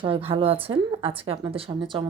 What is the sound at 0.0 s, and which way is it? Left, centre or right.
A woman's voice, right.